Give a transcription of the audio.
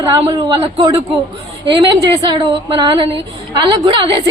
రాములు వాళ్ళ కొడుకు ఏమేం చేశాడో మా నాన్నని, వాళ్ళకు కూడా అదే.